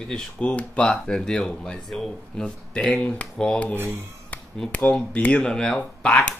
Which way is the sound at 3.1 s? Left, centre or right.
Centre.